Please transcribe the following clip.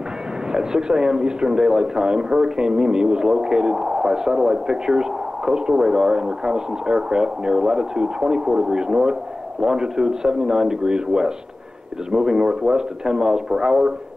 At 6 a.m. Eastern Daylight Time, Hurricane Mimi was located by satellite pictures, coastal radar, and reconnaissance aircraft near latitude 24 degrees north, longitude 79 degrees west. It is moving northwest at 10 miles per hour.